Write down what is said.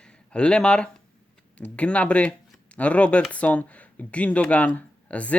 Lemar, Gnabry, Robertson, Gündogan,